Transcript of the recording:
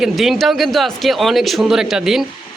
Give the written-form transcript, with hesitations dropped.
দিনটাও কিন্তু আজকে অনেক সুন্দর একটা দিন।